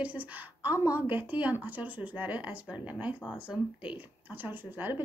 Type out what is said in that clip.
Amma qətiyyən açar sözləri əzbərləmək lazım deyil. Açar sözləri.